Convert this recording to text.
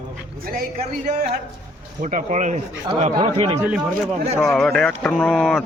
ફોટા પડે છે. તો હવે ટ્રેક્ટરનો.